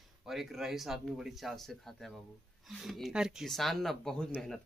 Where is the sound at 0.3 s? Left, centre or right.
Centre.